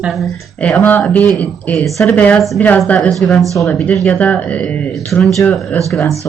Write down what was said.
Evet. Ama bir sarı beyaz biraz daha özgüvensiz olabilir ya da turuncu özgüvensiz.